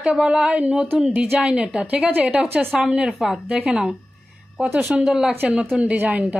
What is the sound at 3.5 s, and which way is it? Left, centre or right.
Speech, centre.